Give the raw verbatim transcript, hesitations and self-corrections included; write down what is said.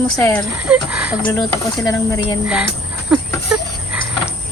Mo, sir. Pagluluto ko sila ng merienda.